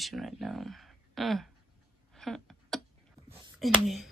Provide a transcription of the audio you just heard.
Right now. Anyway.